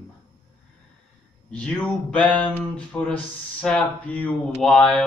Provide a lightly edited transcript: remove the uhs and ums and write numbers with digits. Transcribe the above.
You bend for a sap, you wild.